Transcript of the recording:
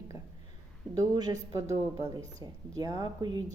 Дуже сподобалися. Дякую.